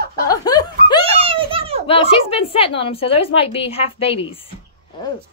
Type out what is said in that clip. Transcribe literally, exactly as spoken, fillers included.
Well, she's been sitting on them, so those might be half babies. Oh.